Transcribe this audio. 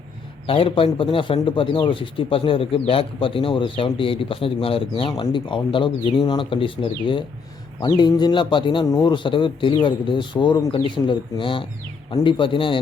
Tyre point பார்த்தீங்கன்னா front பார்த்தீங்கன்னா ஒரு 60% இருக்குது. பேக் பார்த்தீங்கன்னா ஒரு 70-80% மேலே இருக்குங்க. வண்டி அந்த அளவுக்கு ஜென்யூனான கண்டிஷனில் இருக்குது. வண்டி இன்ஜின்லாம் பார்த்தீங்கன்னா 100% தெளிவாக இருக்குது. ஷோரூம் கண்டிஷனில் இருக்குங்க. வண்டி பார்த்தீங்கன்னா.